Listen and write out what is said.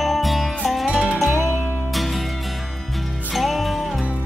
(no speech)